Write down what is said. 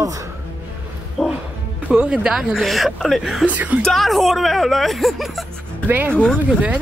We horen daar geluiden. Allee, daar horen wij geluiden. Wij horen geluiden.